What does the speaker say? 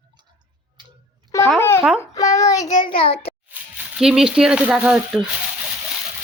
খাও খাও। মামা, ওইটা দাও তো। কি মিষ্টি এনেছে দেখাও একটু।